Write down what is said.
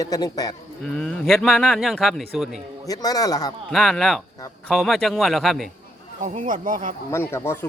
กับ 18 เฮ็ดมานานยังครับนี่สูตรนี่ เฮ็ดมานานแล้วครับ นานแล้ว ครับ เข้ามาจักงวดแล้วครับนี่ เขาคงวดบ่ครับ มันกับบ่สุ